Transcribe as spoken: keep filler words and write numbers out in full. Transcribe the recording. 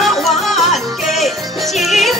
冤家。